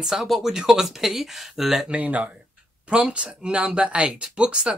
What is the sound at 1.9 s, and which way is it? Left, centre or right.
Speech, right.